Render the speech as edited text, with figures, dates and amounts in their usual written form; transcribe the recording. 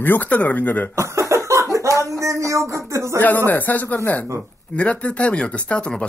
見送ったんだからみんなで。なんで見送ってんの？いや、最初からね、狙ってるタイムによってスタートの場